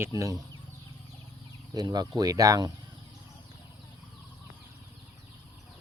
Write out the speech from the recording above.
นิดหนึ่ง เป็นว่ากล้วยด่าง